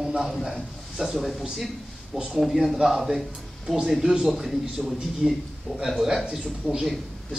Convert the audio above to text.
Ça serait possible lorsqu'on viendra avec poser deux autres lignes qui seront dédiées au RER. C'est ce projet.